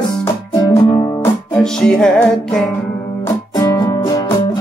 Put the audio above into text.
As she had came.